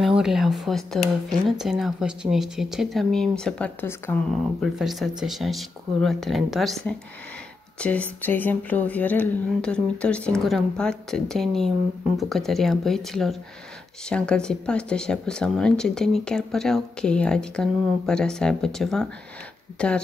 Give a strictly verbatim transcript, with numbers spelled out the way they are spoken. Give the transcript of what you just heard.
Urile au fost finuțe, n-au fost cine știe ce, dar mie mi se par toți cam bulversați așa și cu roatele întoarse. Ce, spre exemplu, Viorel în dormitor, singur în pat, Deni în bucătăria băieților și-a încălzit paste și a pus să mănânce. Deni chiar părea ok, adică nu părea să aibă ceva, dar